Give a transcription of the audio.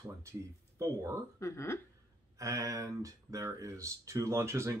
24. Mm-hmm. And there is 2 lunches